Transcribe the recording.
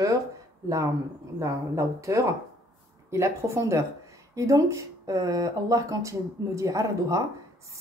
La hauteur et la profondeur. Et donc, Allah, quand il nous dit عرضها,